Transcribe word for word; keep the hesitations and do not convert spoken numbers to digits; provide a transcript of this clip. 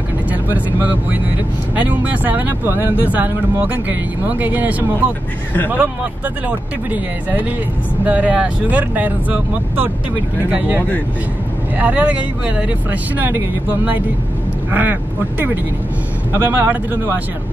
ഉണ്ട്. ചിലപ്പോൾ ഒരു സിനിമ ഒക്കെ പോയിന്ന് വരും. അതിന് മുമ്പ് ഞാൻ സെവനപ്പോ അങ്ങനെ എന്തോ ഒരു സാധനം കൊണ്ട് മുഖം കഴുകി. മുഖം കഴുകിയതിന് ശേഷം മുഖം മുഖം മൊത്തത്തിൽ ഒട്ടിപ്പിടിക്കുക. അതിൽ എന്താ പറയാ, ഷുഗർ ഉണ്ടായിരുന്നു. സോ മൊത്തം ഒട്ടിപ്പിടിക്കണ കയ്യൊക്കെ അറിയാതെ കൈ പോയത്. ഒരു ഫ്രഷിനായിട്ട് കഴുകി, ഇപ്പൊ ഒന്നായിട്ട് ഒട്ടിപ്പിടിക്കണേ. അപ്പൊ നമ്മൾ അവിടെ എത്തിയിട്ടൊന്ന് വാഷ് ചെയ്യണം.